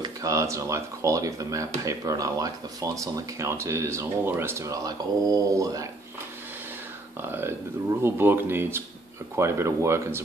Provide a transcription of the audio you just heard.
The cards, and I like the quality of the map paper, and I like the fonts on the counters and all the rest of it. I like all of that. The rule book needs quite a bit of work and some